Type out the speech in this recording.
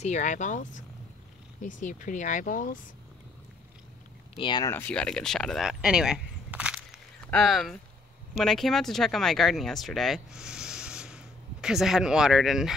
See your eyeballs? You see your pretty eyeballs? Yeah, I don't know if you got a good shot of that. Anyway, when I came out to check on my garden yesterday, because I hadn't watered in